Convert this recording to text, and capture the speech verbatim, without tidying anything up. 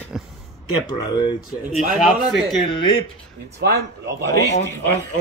Geh Blödsinn. Ich hab sie geliebt. In zwei, aber richtig. Und, und,